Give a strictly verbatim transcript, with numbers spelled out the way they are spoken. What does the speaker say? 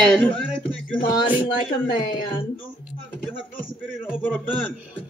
Modding like a man. No, you have no superior over a man.